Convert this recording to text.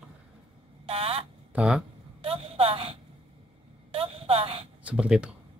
Ta. Ta. Tuffah. Tuffah. Seperti itu.